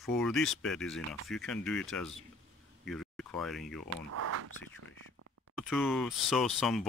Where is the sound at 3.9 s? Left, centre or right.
Right.